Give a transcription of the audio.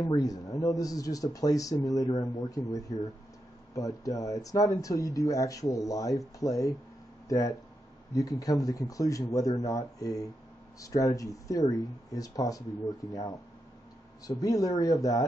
Reason. I know this is just a play simulator I'm working with here, but it's not until you do actual live play that you can come to the conclusion whether or not a strategy theory is possibly working out. So be leery of that.